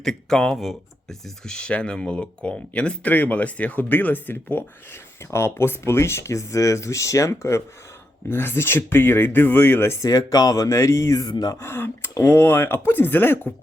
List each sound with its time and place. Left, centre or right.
0.0 s speech: centre; by 4.6 s left
5.3 s speech: left
8.3 s speech: left
10.0 s speech: left
11.6 s speech: left